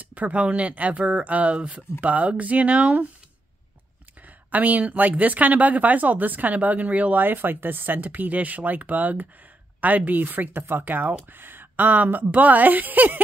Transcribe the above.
Proponent ever of bugs, you know? I mean, like this kind of bug, if I saw this kind of bug in real life, like this centipede-ish like bug, I'd be freaked the fuck out. But